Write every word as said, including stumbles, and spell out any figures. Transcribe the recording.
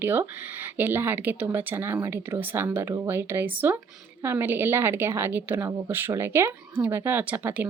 ಎಲ್ಲ ಅಡುಗೆ ತುಂಬ ಚೆನ್ನಾಗಿ ಮಾಡಿದರು, ಸಾಂಬಾರು, ವೈಟ್ ರೈಸು. ಆಮೇಲೆ ಎಲ್ಲ ಅಡುಗೆ ಆಗಿತ್ತು ನಾವು ಹೋಗೋಷ್ಟ್ರೊಳಗೆ. ಇವಾಗ ಚಪಾತಿ.